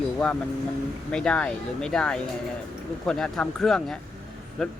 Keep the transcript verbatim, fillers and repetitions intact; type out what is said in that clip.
อยู่ว่ามันมันไม่ได้หรือไม่ได้ยังไงเนี่ยทุกคนนะทำเครื่องฮะ รถ